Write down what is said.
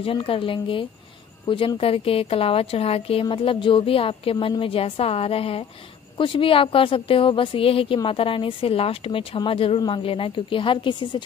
पूजन कर लेंगे। पूजन करके कलावा चढ़ा के, मतलब जो भी आपके मन में जैसा आ रहा है कुछ भी आप कर सकते हो। बस ये है कि माता रानी से लास्ट में क्षमा जरूर मांग लेना, क्योंकि हर किसी से।